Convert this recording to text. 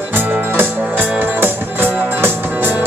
(no speech)